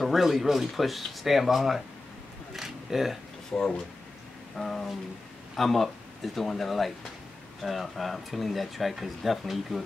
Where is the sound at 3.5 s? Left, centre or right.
Left.